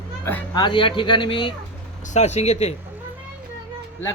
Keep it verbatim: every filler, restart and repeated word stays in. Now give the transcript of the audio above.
आज या ठिकाणी मी साळशिंग येथे.